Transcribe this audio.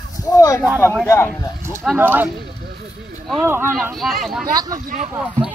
โอ้ย น้ำปลาไม่ได้ โอ้ เอาหนังค่ะ ยัดมากินให้พอ